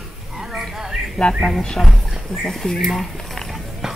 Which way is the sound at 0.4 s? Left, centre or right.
Centre.